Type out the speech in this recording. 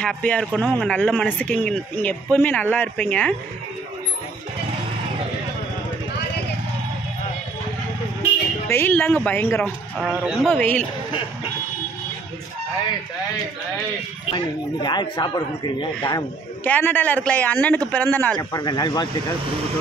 ஹாப்பியாக இருக்கணும். உங்கள் நல்ல மனசுக்கு இங்கே எப்போவுமே நல்லா இருப்பீங்க. வெயில் தாங்க பயங்கரம், ரொம்ப வெயில். இன்னைக்கு யாருக்கு சாப்பாடு கொடுக்குறீங்க? தானம். கனடாவில் இருக்கல என் அண்ணனுக்கு பிறந்த நாள். பிறந்த நல்வாழ்த்துக்கள். குடும்பத்தோடு.